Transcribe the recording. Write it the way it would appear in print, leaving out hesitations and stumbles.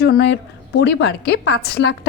জনের পরিবারকে 5 লাখ।